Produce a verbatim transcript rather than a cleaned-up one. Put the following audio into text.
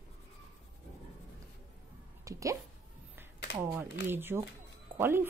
ठीक है। और ये जो कॉली।